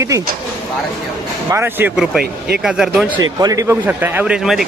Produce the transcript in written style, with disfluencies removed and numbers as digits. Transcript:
किती? 1201 रुपये, 1200. क्वालिटी बघू शकता, ॲव्हरेजमध्ये.